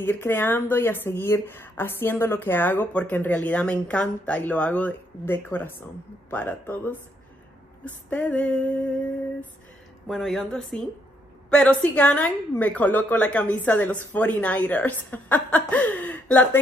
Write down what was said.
Seguir creando y a seguir haciendo lo que hago, porque en realidad me encanta y lo hago de corazón para todos ustedes. Bueno, yo ando así, pero si ganan, me coloco la camisa de los 49ers. La tengo.